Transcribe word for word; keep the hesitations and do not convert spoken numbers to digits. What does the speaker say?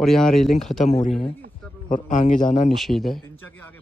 और यहाँ रेलिंग ख़त्म हो रही है और आगे जाना निषेध है।